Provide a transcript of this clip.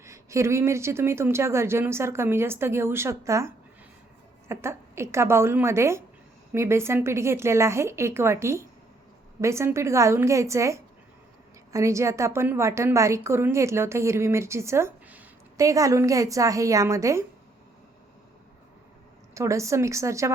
हिरवी मिरची तुम्ही तुमच्या गरजेनुसार कमी जास्त घेऊ शकता. आता एका बाउलमध्ये मी बेसन पीठ घेतलेलं आहे 1 वाटी. बेसन पीठ गाळून घ्यायचं आहे आणि जे आता आपण वाटण बारीक करून घेतलं होतं हिरवी मिरचीचं ते घालून घ्यायचं आहे यामध्ये. थोडंसं मिक्सरच्या.